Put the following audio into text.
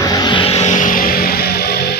(no speech)